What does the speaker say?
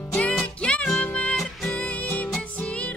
Que quiero amarte y decir.